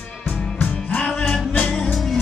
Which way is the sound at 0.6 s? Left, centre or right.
Left.